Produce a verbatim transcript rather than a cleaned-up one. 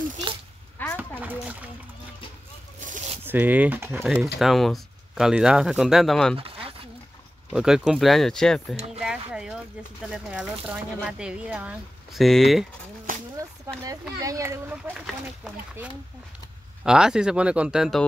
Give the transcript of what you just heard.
Mi tía. Ah, también, sí. Sí, ahí estamos. Calidad, ¿está contenta, man? Ah, sí. Porque hoy cumpleaños, Chepe. Sí, gracias a Dios. Diosito le regaló otro año más de vida, man. Sí. Y uno, cuando es cumpleaños de uno, pues se pone contento. Ah, sí se pone contento.